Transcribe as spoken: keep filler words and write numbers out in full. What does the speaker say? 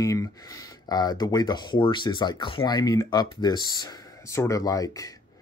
Uh, the way the horse is like climbing up this sort of like